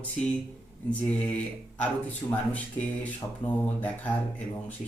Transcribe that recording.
যে আরও কিছু মানুষকে স্বপ্ন দেখার এবং সেই